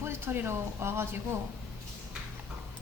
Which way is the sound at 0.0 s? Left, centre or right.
Right.